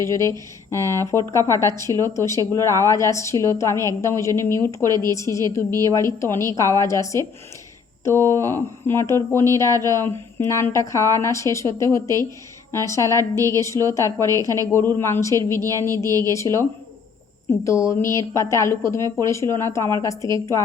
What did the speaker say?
জোরে ফটকা ফাটাচ্ছিলো, তো সেগুলোর আওয়াজ আসছিলো, তো আমি একদম ওই জন্য মিউট করে দিয়েছি, যেহেতু বিয়েবাড়ির তো অনেক আওয়াজ আসে। তো মটর পনির আর নানটা খাওয়া না শেষ হতে হতেই স্যালাড দিয়ে গেছিলো, তারপরে এখানে গরুর মাংসের বিরিয়ানি দিয়ে গেছিলো। তো মেয়ের পাতে আলু প্রথমে পড়েছিল না, তো আমার কাছ থেকে একটু।